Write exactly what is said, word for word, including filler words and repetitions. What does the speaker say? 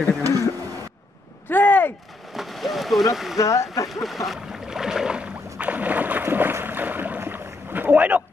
Three. Ong·aino.